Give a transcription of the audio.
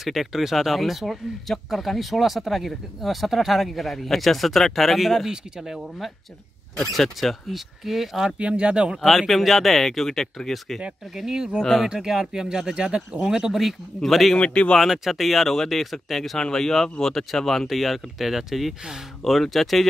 इसके ट्रैक्टर के साथ आपने चक्कर का नहीं, 16-17 की, 17-18 की करा रही है। अच्छा, 17-18 की, 15-20 की चले और मैं। अच्छा। इसके आरपीएम ज्यादा, आरपीएम ज्यादा है क्योंकि ट्रैक्टर के, इसके ट्रैक्टर के नहीं, रोटावेटर के आरपीएम ज्यादा ज्यादा होंगे तो बारीक बारीक मिट्टी वाहन अच्छा तैयार होगा। देख सकते हैं किसान भाइयों आप, बहुत अच्छा वाहन तैयार करते हैं चाचा जी। और चाचा जी।